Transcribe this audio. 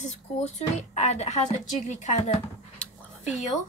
This is quartery and it has a jiggly kind of feel.